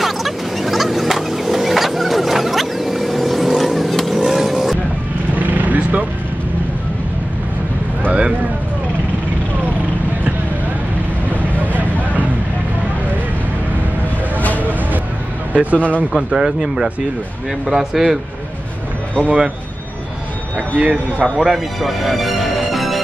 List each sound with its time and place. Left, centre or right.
0.0 s vehicle: centre
5.3 s vehicle: right
11.5 s vehicle: left
14.6 s a sound: right
16.3 s speech: centre
19.2 s speech: right
20.7 s speech: right
21.4 s music: centre